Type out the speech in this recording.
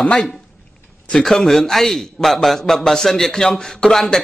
ម៉េចសង្ឃឹមរឿងអីបើសិនជាខ្ញុំគ្រាន់តែ